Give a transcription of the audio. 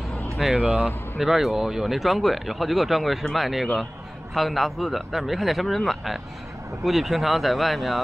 那边有那专柜，有好几个专柜是卖那个哈根达斯的，但是没看见什么人买。我估计平常在外面啊。